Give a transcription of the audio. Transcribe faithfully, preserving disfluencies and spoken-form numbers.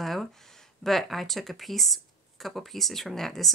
But I took a piece, a couple pieces from that. This